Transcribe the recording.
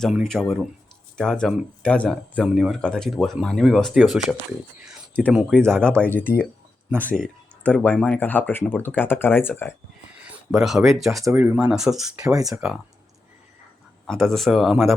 जमिनीच्या वरून त्या जमिनीवर कदाचित मानवी वस्ती असू शकते. तिथे मोकळी जागा पाहिजे, ती नसेल तर वैमानिकाला हा प्रश्न पडतो की आता करायचं काय? बरं, हवेत जास्त वेळ विमान असंच ठेवायचं का? आता जसं अहमदाबाद.